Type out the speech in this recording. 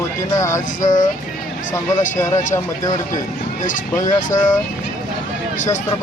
वतीनं आज सांगोला शहराच्या मध्यवर्ती एक भव्य असं शस्त्र.